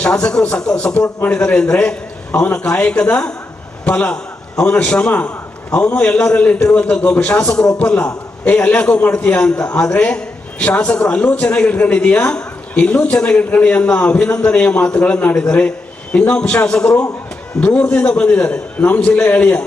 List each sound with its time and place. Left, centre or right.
0.0 s a man's voice: centre
6.7 s a man's voice: centre